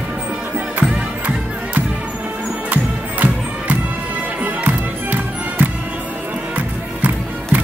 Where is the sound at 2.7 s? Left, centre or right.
Right.